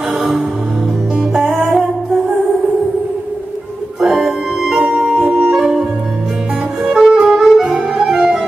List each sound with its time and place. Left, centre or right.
1.1 s music: centre
4.0 s music: centre
4.7 s music: right
7.1 s music: centre